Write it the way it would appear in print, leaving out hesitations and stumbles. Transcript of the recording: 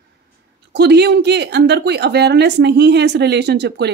खुद ही उनके अंदर कोई अवेयरनेस नहीं है इस रिलेशनशिप को।